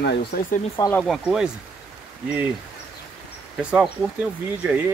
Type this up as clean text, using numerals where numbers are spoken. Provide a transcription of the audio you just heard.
Nailson, aí você me fala alguma coisa. E pessoal, curtem o vídeo aí.